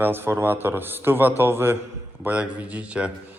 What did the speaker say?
Transformator 100 W, bo jak widzicie,